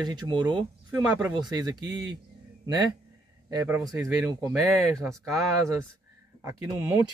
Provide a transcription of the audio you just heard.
A gente morou, filmar para vocês aqui, né? Para vocês verem o comércio, as casas, aqui no Monte.